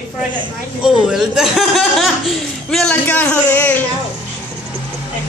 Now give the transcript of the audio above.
Oh, mira la cara de él.